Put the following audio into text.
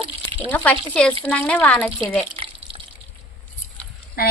ఇంకా ఫస్ట్ చేస్తున్నాగానే వాన వచ్చేదే.